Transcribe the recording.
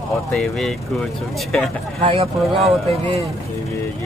OTW go Jogja. Malioboro OTW. OTW.